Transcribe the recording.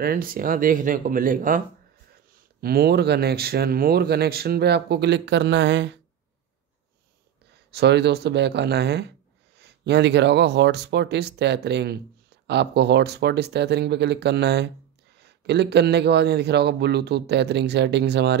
Friends यहाँ देखने को मिलेगा मोर कनेक्शन, मोर कनेक्शन पे आपको क्लिक करना है। सॉरी दोस्तों, बैक आना है। यहाँ दिख रहा होगा hotspot is tethering, आपको hotspot is tethering पे क्लिक करना है। क्लिक करने के बाद यहाँ दिख रहा होगा Bluetooth tethering settings हमारे।